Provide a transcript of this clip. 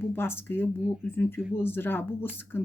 Bu baskıyı, bu üzüntüyü, bu ızdırabı, bu sıkıntıyı.